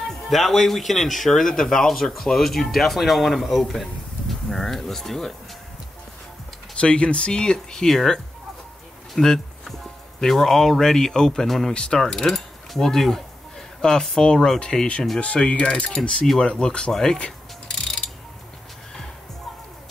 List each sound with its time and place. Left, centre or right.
0.3 s speech: centre
6.7 s speech: left
9.1 s a sound: centre
10.2 s speech: centre
11.7 s speech: centre
16.9 s speech: centre